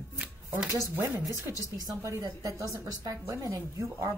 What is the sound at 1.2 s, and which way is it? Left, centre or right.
Speech, right.